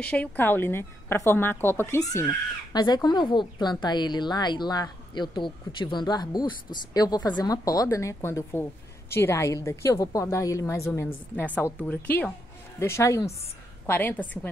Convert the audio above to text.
Deixei o caule, né, para formar a copa aqui em cima. Mas aí, como eu vou plantar ele lá e lá eu tô cultivando arbustos, eu vou fazer uma poda, né, quando eu for tirar ele daqui, eu vou podar ele mais ou menos nessa altura aqui, ó. Deixar aí uns 40, 50